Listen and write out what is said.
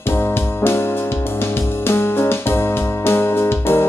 (no speech)